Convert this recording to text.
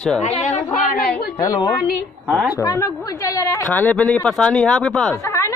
अच्छा। हेलो। अच्छा। खाने पीने की परेशानी है आपके पास? है।